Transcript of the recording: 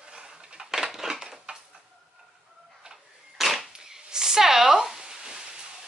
So,